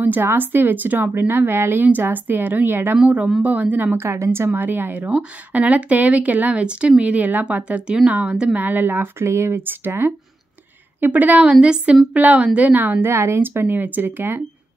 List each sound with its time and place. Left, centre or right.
0.0 s a woman's voice: right